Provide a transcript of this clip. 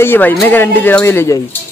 ये भाई मैं गारंटी दे रहा हूँ, ये ले जाएगी।